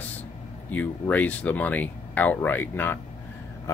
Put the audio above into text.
You raise the money outright, not